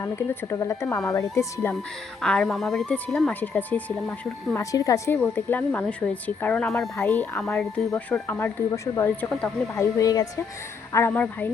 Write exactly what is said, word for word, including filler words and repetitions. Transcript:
আমি কিন্তু ছোটোবেলাতে মামা বাড়িতে ছিলাম, আর মামা বাড়িতে ছিলাম, মাসির কাছেই ছিলাম। মাসুর মাসির কাছেই বলতে গেলে আমি মানুষ হয়েছি, কারণ আমার ভাই আমার দুই বছর আমার দুই বছর বয়স যখন তখনই ভাই হয়ে গেছে। আর আমার ভাই।